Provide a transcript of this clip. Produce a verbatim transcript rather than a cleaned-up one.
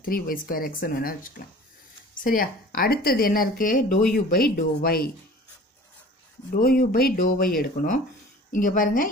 Three Y square எக்ஸ்னு வேணால் வச்சுக்கலாம், சரியா? அடுத்தது என்ன இருக்குது? Doh u by doh y, doh u by doh y எடுக்கணும். இங்கே பாருங்கள்.